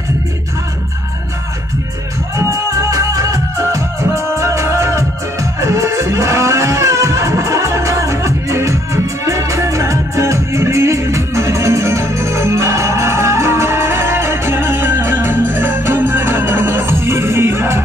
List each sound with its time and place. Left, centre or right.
2.3 s music: right
4.1 s music: right